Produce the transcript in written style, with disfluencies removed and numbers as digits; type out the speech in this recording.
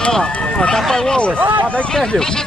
Olha lá, tá para o Wallace, tá bem que perdeu.